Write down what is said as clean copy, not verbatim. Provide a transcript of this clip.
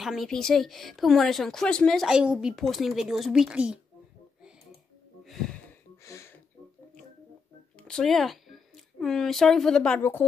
Have my PC. But when it's on Christmas, I will be posting videos weekly. So yeah, sorry for the bad recording.